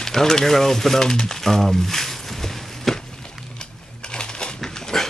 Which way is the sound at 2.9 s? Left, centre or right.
Centre.